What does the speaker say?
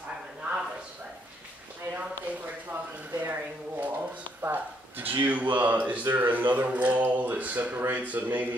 I'm a novice, but I don't think we're talking bearing walls, but Did you, is there another wall that separates it maybe?